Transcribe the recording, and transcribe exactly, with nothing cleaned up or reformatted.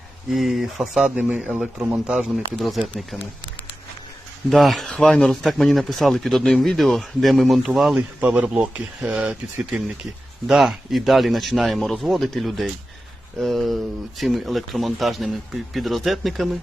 І фасадними електромонтажними підрозетниками. Да, хвайно, так мені написали під одним відео, де ми монтували паверблоки, е, підсвітильники. Да, і далі починаємо розводити людей е, цими електромонтажними пі- підрозетниками.